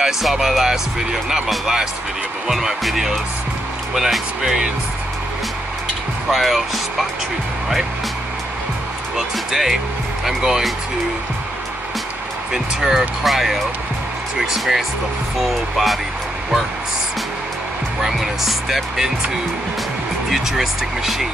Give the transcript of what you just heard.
I saw my last video, not my last video, but one of my videos when I experienced cryo spot treatment, right? Well, today I'm going to Ventura Cryo to experience the full body, the works, where I'm gonna step into the futuristic machine.